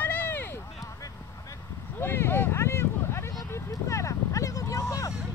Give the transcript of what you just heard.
Allez. Oui, allez, allez, Roby, plus près là. Allez, Roby, encore.